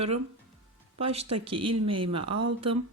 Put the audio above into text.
Baştaki ilmeğimi aldım.